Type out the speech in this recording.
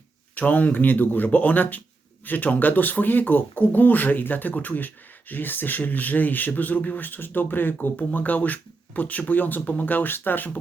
Ciągnie do góry, bo ona się ciąga do swojego, ku górze i dlatego czujesz, że jesteś lżejszy, bo zrobiłeś coś dobrego, pomagałeś potrzebującym, pomagałeś starszym.